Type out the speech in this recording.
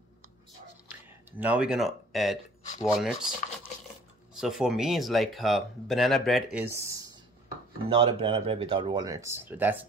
Now we're gonna add walnuts. So for me, it's like banana bread is not a banana bread without walnuts. So that's